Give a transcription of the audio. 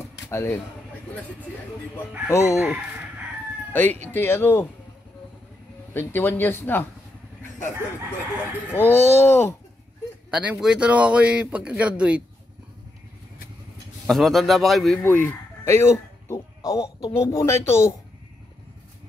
Alin? Ay, ko na si di ba? Oo. Ay, ito yung ano, 21 years na. Oo. Tanim ko ito nung ako'y pagka-graduate. Mas matanda pa kay Biboy. Ay, oh. Tumubo na ito, oh.